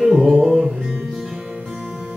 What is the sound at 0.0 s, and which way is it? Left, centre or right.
Music, centre.